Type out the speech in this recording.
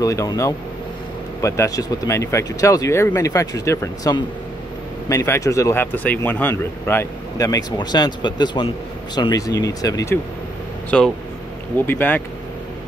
Really don't know, but that's just what the manufacturer tells you. Every manufacturer is different. Some manufacturers, it'll have to say 100, right? That makes more sense, but this one, for some reason, you need 72. So we'll be back.